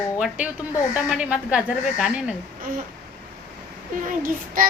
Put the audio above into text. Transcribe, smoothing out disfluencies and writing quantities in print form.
ಹೊಟ್ಟೆ ತುಂಬ ಊಟ ಮಾಡಿ ಮತ್ತೆ ಗಾಜರ್ ಬೇಕಾ ನಿನಗೆ? ನಂಗೆ ಇಷ್ಟ.